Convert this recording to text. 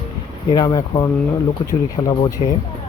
এরাম এখন লুকোচুরি খেলা বোঝে।